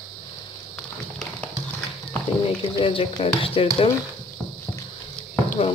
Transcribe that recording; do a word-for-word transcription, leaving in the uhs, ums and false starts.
Yine güzelce karıştırdım.